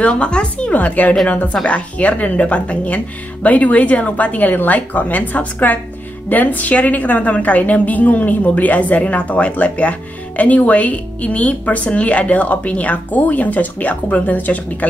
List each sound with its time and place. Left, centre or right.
0.0 s a woman's voice: left
1.5 s a woman's voice: left